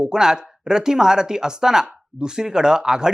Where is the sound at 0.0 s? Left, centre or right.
Centre.